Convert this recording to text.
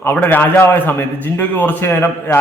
അവിടെ രാജാവായ സമയത്ത് ജിന്റോയ്ക്ക് കുറച്ച് നേരം